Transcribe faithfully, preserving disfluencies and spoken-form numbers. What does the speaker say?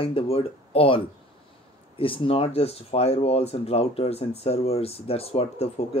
The word all. It's not just firewalls and routers and servers. That's what the focus.